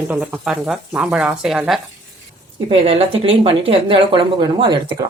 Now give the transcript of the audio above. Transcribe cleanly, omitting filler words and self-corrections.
வந்திருக்கோம் பாருங்கள், மாம்பழம் ஆசையால். இப்போ இதை எல்லாத்தையும் க்ளீன் பண்ணிவிட்டு எந்த அளவு குழம்பு வேணுமோ அதை எடுத்துக்கலாம்.